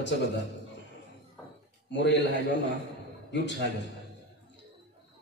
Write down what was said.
ꯆꯠꯄꯗ ꯃꯣꯔꯦꯜ ꯍꯥꯏꯕ ꯑꯃ, ꯌꯨꯠ ꯍꯥꯏꯕ꯫